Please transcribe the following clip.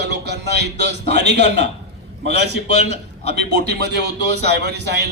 लोकांना, इथं स्थानिकांना, मगाशी पण आम्ही बोटीमध्ये होतो, साहेबांनी सांगितलं.